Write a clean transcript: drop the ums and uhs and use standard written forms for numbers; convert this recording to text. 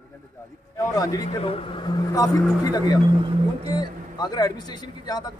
और रांझड़ी के लोग काफ़ी दुखी लगे हैं, क्योंकि अगर एडमिनिस्ट्रेशन की जहाँ तक।